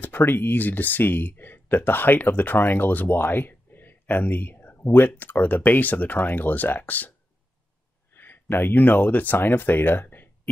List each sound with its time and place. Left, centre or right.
0.0 s speech: left